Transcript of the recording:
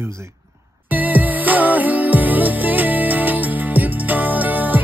Music.